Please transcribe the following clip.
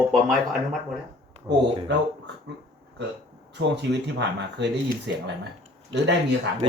ป่าไม้เขาอนุมัติหมดแล้ว ปู่แล้วเกิดช่วงชีวิตที่ผ่านมาเคยได้ยินเสียงอะไรไหมหรือได้เมียสามคน